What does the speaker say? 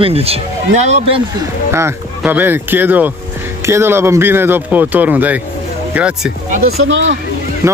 15. Nello 20. Ah, va bene, chiedo alla bambina e dopo torno, dai. Grazie. Adesso no? No.